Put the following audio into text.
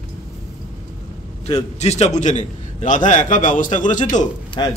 জিনিসটা বুঝে নে, রাধা একা ব্যবস্থা করেছে তো। হ্যাঁ।